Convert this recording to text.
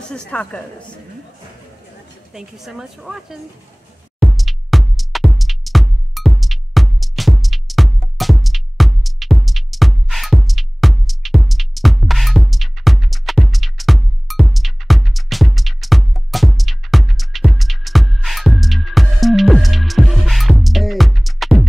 Tacos. Thank you so much for watching.